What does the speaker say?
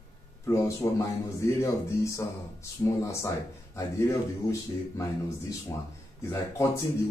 plus what minus the area of this smaller side, like the area of the whole shape minus this one, is like cutting the